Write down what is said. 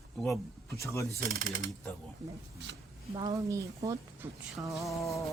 누가 부처가 어디 있었는지 여기 있다고. 네. 마음이 곧 부처.